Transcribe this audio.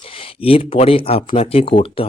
এরপরে আপনাকে করতে